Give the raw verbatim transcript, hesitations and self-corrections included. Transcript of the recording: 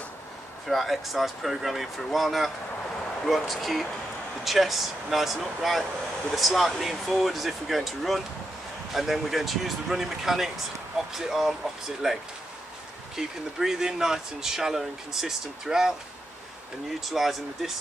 Throughout exercise programming for a while now. We want to keep the chest nice and upright with a slight lean forward as if we're going to run, and then we're going to use the running mechanics, opposite arm, opposite leg. Keeping the breathing nice and shallow and consistent throughout, and utilising the distance.